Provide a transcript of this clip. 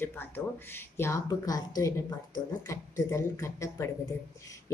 பார்த்தோம். யாப்புக்கு அர்த்தம் என்ன பார்த்தோம்னா கட்டுதல், கட்டப்படுவது.